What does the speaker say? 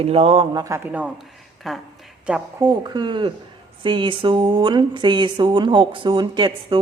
เป็นรองเนาะค่ะพี่น้องค่ะ จับคู่คือ 40 40 60 70